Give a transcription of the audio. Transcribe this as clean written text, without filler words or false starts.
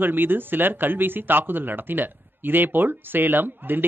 மீது சிலர் கல்வீசி தாக்குதல் நடத்தினர். இதேபோல் சேலம், திண்டுக்கல்.